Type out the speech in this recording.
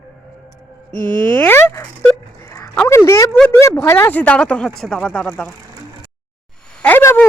এ তুই আমাকে লেবু দিয়ে ভয় লাগছে। দাঁড়া, তোর হচ্ছে, দাঁড়া দাঁড়া দাঁড়া। এই বাবু।